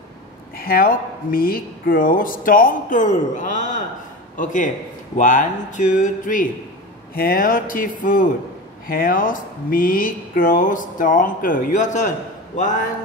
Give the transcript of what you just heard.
Help me grow stronger. โอเค One, two, three. Healthy food helps me grow stronger. Your turn. One.